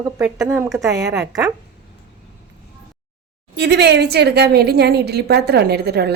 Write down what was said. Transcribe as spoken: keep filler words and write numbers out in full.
നമുക്ക് പെട്ടെന്ന് നമുക്ക് തയ്യാറാക്കാം. ഇത് വേവിച്ചെടുക്കാൻ വേണ്ടി ഞാൻ ഇഡ്ഡലി പാത്രമാണ് എടുത്തിട്ടുള്ളത്.